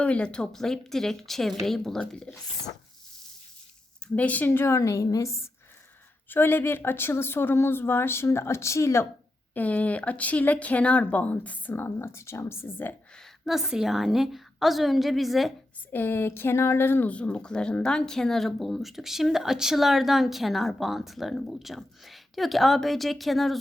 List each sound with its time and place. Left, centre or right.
0.0 s a woman's voice: centre
4.0 s speech: left
4.6 s a woman's voice: left
6.2 s speech: left
9.6 s speech: left
11.8 s speech: left
13.4 s speech: centre
15.9 s speech: left
17.1 s speech: left; by 23.6 s centre